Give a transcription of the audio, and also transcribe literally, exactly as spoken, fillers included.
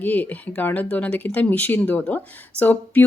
ಗಾಣದ್ದು ಅನ್ನೋದಕ್ಕಿಂತ ಮಿಷಿನ್ದು ಅದು. So PU.